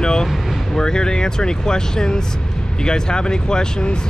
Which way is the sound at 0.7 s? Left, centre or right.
Centre.